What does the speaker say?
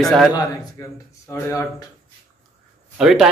शायद 8:30। अभी टाइम।